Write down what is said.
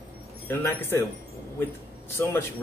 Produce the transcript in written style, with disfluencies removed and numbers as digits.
And like I said, with so much